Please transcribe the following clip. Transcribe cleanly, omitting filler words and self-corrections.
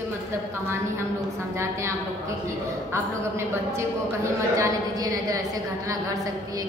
मतलब कहानी हम लोग समझाते हैं आप लोग की कि आप लोग अपने बच्चे को कहीं मत जाने दीजिए, नहीं तो ऐसे घटना घट सकती है।